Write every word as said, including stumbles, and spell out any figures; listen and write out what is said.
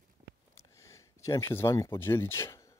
Chciałem się z Wami podzielić.